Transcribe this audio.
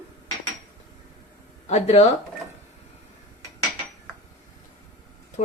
अद्रक.